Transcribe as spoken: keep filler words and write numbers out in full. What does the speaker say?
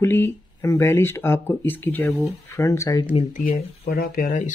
Fully embellished आपको इसकी जो है वो फ्रंट साइड मिलती है। बड़ा प्यारा।